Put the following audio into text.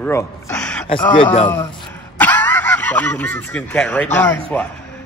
Real. That's good though. I'm getting some skin cat right now. All right. Just watch.